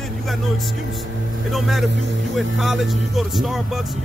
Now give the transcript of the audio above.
You got no excuse. It don't matter if you at college or you go to Starbucks.